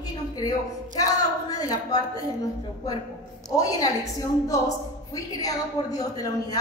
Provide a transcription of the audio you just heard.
Que nos creó cada una de las partes de nuestro cuerpo. Hoy en la lección 2, fui creado por Dios de la unidad.